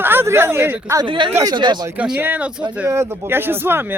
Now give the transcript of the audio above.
Adrian, Adrian, jedziesz. Kasia, dawaj, Kasia. Nie no, co ty? Nie, no bo Ja się złamię.